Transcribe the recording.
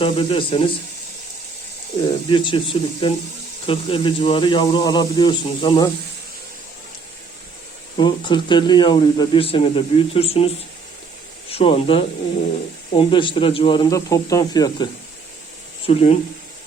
Ederseniz bir çift sülükten 40-50 civarı yavru alabiliyorsunuz ama bu 40-50 yavruyu da bir senede büyütürsünüz. Şu anda 15 lira civarında toptan fiyatı sülüğün.